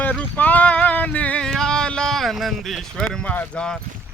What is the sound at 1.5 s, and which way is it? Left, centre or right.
Speech, centre.